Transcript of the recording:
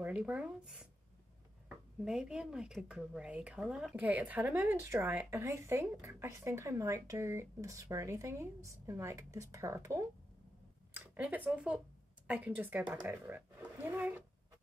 Swirly whirls. Maybe in like a grey colour. Okay, it's had a moment to dry, and I think I might do the swirly thingies in like this purple. And if it's awful, I can just go back over it, you know?